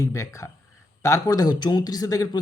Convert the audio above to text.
ব্যাখ্যা। তারপর দেখো 34 দাগের।